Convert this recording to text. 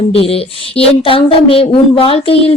கொண்டிரு. என் தங்கமே, உன் வாழ்க்கையில்.